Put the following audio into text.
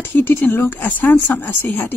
He didn't look as handsome as he had.